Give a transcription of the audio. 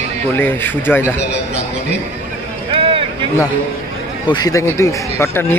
গোলে সুজয় দা। না, কৌশিদা কিন্তু শটটা নিল।